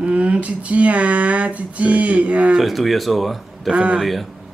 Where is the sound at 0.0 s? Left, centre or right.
Right.